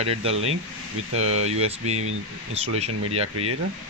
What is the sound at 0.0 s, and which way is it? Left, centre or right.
Speech, centre.